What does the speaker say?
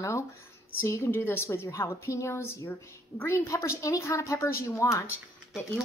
So you can do this with your jalapenos, your green peppers, any kind of peppers you want that you